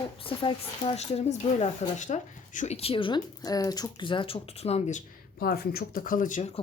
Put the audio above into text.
Bu seferki siparişlerimiz böyle arkadaşlar. Şu iki ürün çok güzel, çok tutulan bir parfüm. Çok da kalıcı.